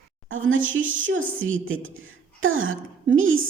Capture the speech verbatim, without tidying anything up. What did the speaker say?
А вночі що світить? Так, місяць.